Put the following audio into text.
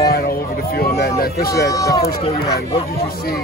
All over the field, and that especially that first goal you had. What did you see?